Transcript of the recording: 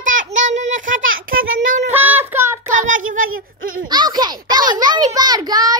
That, no, no, no, cut that, no, no. Cut, cut, cut. Fuck you, fuck you. Okay, that was very bad, guys.